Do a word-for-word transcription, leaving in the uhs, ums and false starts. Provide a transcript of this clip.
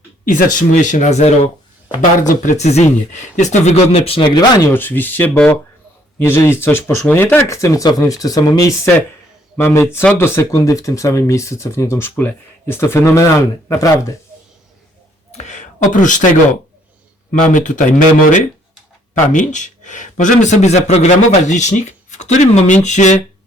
I zatrzymuje się na zero bardzo precyzyjnie. Jest to wygodne przy nagrywaniu oczywiście, bo jeżeli coś poszło nie tak, chcemy cofnąć w to samo miejsce, mamy co do sekundy w tym samym miejscu cofniętą szpulę. Jest to fenomenalne, naprawdę. Oprócz tego mamy tutaj memory, pamięć. Możemy sobie zaprogramować licznik, w którym momencie.